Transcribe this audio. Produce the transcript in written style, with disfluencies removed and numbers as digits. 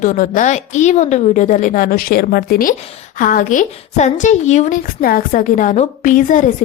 ಅನ್ನೋದನ್ನ ಈ ಒಂದು ವಿಡಿಯೋದಲ್ಲಿ ನಾನು ಶೇರ್ ಮಾಡ್ತೀನಿ. ಹಾಗೆ ಸಂಜೆ ಈವ್ನಿಂಗ್ ಸ್ನ್ಯಾಕ್ಸ್ ಆಗಿ ನಾನು ಪಿಜ್ಜಾ ರೆಸಿಪಿ.